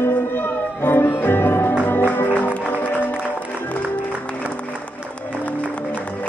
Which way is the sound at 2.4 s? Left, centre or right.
Left.